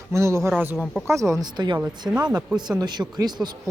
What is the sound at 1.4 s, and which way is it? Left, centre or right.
Speech, right.